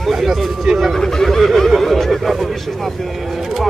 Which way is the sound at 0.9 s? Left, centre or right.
Centre.